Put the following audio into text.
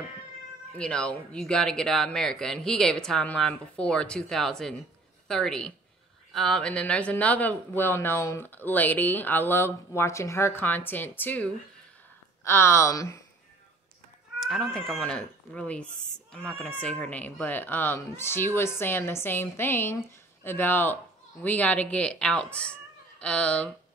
You know, you got to get out of America. And he gave a timeline before 2030. And then there's another well-known lady. I love watching her content too. I don't think I want to really, I'm not going to say her name, but she was saying the same thing about we got to get out of